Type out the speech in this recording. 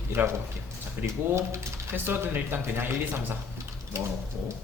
이라고 할게요. 자, 그리고 패스워드는 일단 그냥 1234 넣어놓고.